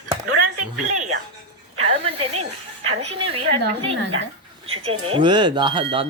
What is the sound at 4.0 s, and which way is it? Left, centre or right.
Speech, right.